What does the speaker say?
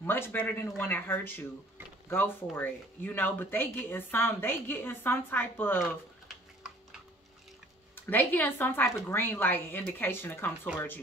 Much better than the one that hurt you. Go for it, you know. But they getting some type of green light and indication to come towards you.